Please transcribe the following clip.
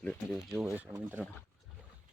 જુએ છે મિત્રો.